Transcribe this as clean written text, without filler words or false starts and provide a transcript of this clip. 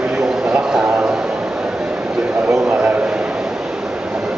Jullie om eraf te halen de aroma ruiken van de.